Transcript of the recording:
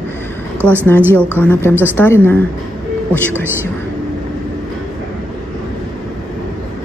Классная отделка, она прям застаренная. Очень красиво.